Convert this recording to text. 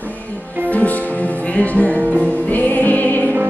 Tu escreves na TV.